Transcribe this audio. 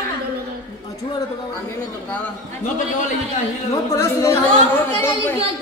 A Chuga le tocaba. A mí me tocaba. No, porque vos le dijiste a Gil. No, por eso. No, porque él eligió el